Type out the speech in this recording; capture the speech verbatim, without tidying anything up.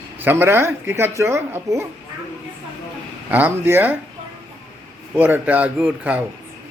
সামরা, কি খাচ্ছ আপু? আম দিয়া পরোটা, গুড, খাও।